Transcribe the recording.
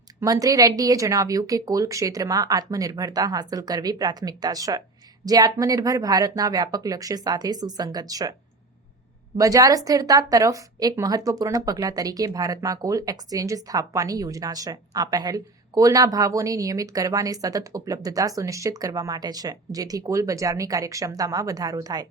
મંત્રી રેડ્ડીએ જણાવ્યું કે કોલ ક્ષેત્રમાં આત્મનિર્ભરતા હાંસલ કરવી પ્રાથમિકતા છે, જે આત્મનિર્ભર ભારતના વ્યાપક લક્ષ્ય સાથે સુસંગત છે. બજાર સ્થિરતા તરફ એક મહત્વપૂર્ણ પગલા તરીકે ભારતમાં કોલ એક્સચેન્જ સ્થાપવાની યોજના છે. આ પહેલ કોલના ભાવોને નિયમિત કરવા અને સતત ઉપલબ્ધતા સુનિશ્ચિત કરવા માટે છે, જેથી કોલ બજારની કાર્યક્ષમતામાં વધારો થાય.